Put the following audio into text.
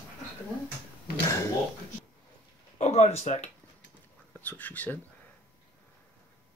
Oh god, it's thick. That's what she said.